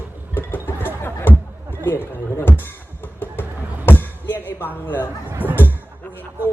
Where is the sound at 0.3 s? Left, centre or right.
Left.